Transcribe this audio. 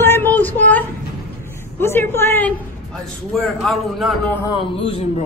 Plan, Moog Squad? What's your plan? I swear I do not know how I'm losing, bro.